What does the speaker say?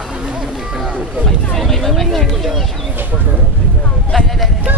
Vai, vai, vai, vai.